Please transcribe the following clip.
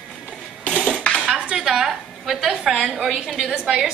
After that, with a friend, or you can do this by yourself.